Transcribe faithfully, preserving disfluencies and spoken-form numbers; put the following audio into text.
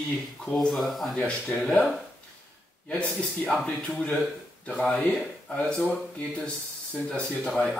Die Kurve an der Stelle. Jetzt ist die Amplitude drei, also geht es, sind das hier drei.